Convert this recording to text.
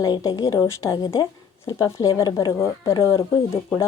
ಲೈಟಾಗಿ ರೋಸ್ಟ್ ಆಗಿದೆ. ಸ್ವಲ್ಪ ಫ್ಲೇವರ್ ಬರೋವರೆಗೂ ಇದು ಕೂಡ.